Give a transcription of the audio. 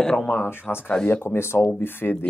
Pra uma churrascaria comer só o buffet dele.